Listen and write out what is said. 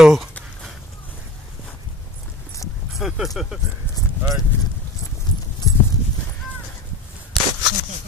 All right.